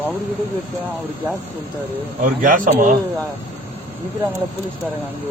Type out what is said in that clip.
அவர்கிட்ட கேட்டேன், அவர் கேஸ் சொல்லிட்டாரு. அவர் கேஸாமா? நிக்கிறாங்களா போலீஸ்காரங்க அங்க.